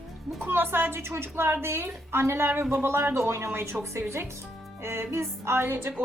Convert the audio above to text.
Bu kumla sadece çocuklar değil, anneler ve babalar da oynamayı çok sevecek. Biz ailecek.